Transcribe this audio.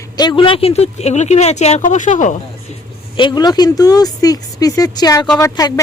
এগুলো কি ভাইয়া চেয়ার কভার সহ? এগুলো কিন্তু 6 পিসের চেয়ার কভার থাকবে।